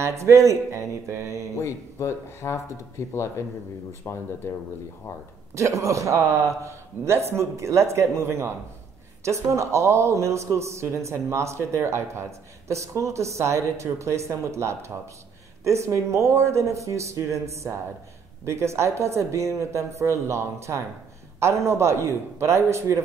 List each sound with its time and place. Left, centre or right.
0.0 s a man's voice: right
1.6 s speech: left
4.0 s speech: left
5.6 s a man's voice: right